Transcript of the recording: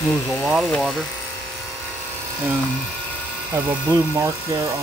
Moves a lot of water, and I have a blue mark there.